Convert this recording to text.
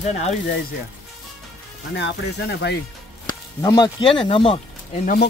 છે ને આવી જાય છે. અને આપણે છે ને ભાઈ નમક કે ને નમક, એ નમક.